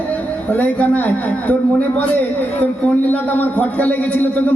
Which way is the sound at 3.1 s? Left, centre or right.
Left.